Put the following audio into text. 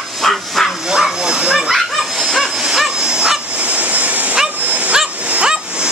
That boy does.